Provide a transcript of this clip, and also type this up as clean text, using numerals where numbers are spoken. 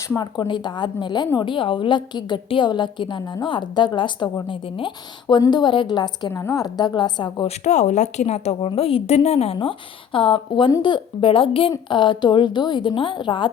ಮಾಡ್ಕೊಂಡಿದ್ದಾದಮೇಲೆ ನೋಡಿ, ಅವಲಕ್ಕಿ, ಗಟ್ಟಿ ಅವಲಕ್ಕಿನ ನಾನು ಅರ್ಧ ಗ್ಲಾಸ್ ತೊಗೊಂಡಿದ್ದೀನಿ. 1.5 ಗ್ಲಾಸ್ಗೆ ನಾನು ಅರ್ಧ ಗ್ಲಾಸ್ ಆಗುವಷ್ಟು ಅವಲಕ್ಕಿನ ತೊಗೊಂಡು ಇದನ್ನು ನಾನು ಒಂದು ಬೆಳಗ್ಗೆ ತೊಳೆದು ಇದನ್ನು ರಾತ್ರಿ.